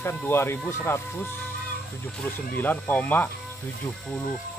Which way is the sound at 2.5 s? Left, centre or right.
Left.